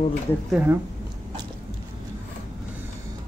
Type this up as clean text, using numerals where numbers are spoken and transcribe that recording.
और देखते हैं।